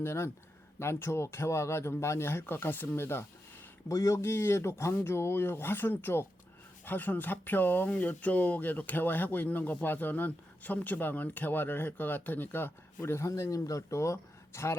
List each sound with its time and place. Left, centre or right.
0.0 s speech: left
3.8 s speech: left
4.2 s speech: left
13.2 s speech: left